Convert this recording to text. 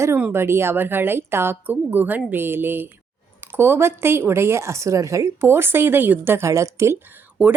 அலறும்படி அவர்களைத் தாக்கும் குகன் வேலே. கோபத்தை உடைய அசுரர்கள் போர் செய்த யுத்த களத்தில்.